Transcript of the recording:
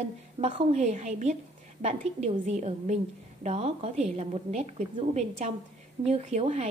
Mà không hề hay biết. Bạn thích điều gì ở mình? Đó có thể là một nét quyến rũ bên trong, như khiếu hài.